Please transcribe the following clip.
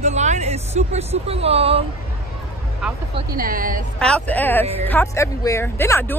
The line is super, super long. Out the fucking ass. Out the ass. Cops everywhere. They're not doing